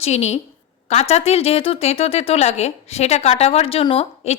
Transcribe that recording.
চিনি। কাঁচা তিল যেহেতু তেঁতো তেঁতো লাগে, সেটা কাটাবার জন্য এই